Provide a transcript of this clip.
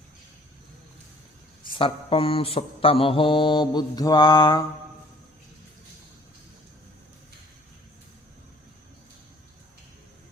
సర్పం సుప్తమహో బుద్ధ్వా.